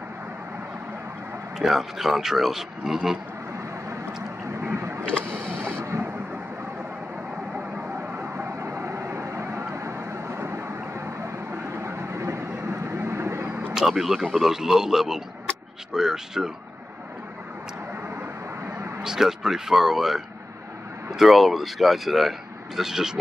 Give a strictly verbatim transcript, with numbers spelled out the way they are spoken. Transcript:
Yeah, contrails. Mm-hmm. I'll be looking for those low-level sprayers too. This guy's pretty far away. But they're all over the sky today. This is just